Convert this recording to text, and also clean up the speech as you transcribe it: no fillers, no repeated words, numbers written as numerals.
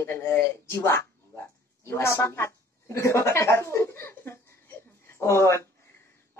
Jiwa. Jiwa seni. Bakat. Duka bakat. Oh.